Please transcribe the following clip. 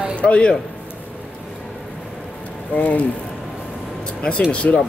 Oh yeah. I seen the shootout.